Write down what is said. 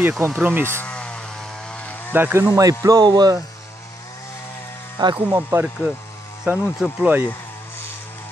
Fie compromis. Dacă nu mai plouă, acum parcă se anunță ploaie.